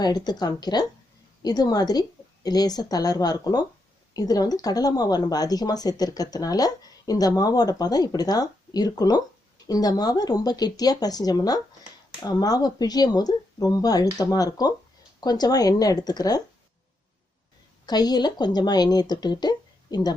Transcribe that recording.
எடுத்து காமிக்கிறேன். இது மாதிரி லேசாக தளர்வாக இருக்கணும். இதில் வந்து கடலை மாவை நம்ம அதிகமாக சேர்த்துருக்கிறதுனால இந்த மாவோட பதம் இப்படி தான் இருக்கணும். இந்த மாவை ரொம்ப கெட்டியாக பிசைஞ்சோம்னா மாவை பிழியும் போது ரொம்ப அழுத்தமாக இருக்கும். கொஞ்சமாக எண்ணெய் எடுத்துக்கிறேன். கையில் கொஞ்சமாக எண்ணெயை தொட்டுக்கிட்டு இந்த